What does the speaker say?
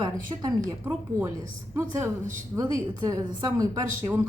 Що там є? Прополіс. Ну, це самий перший.